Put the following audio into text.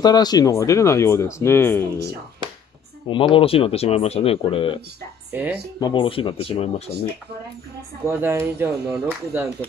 新しいのが出てないようですね。もう幻になってしまいましたね、これ。え？幻になってしまいましたね。 5段以上の6段と。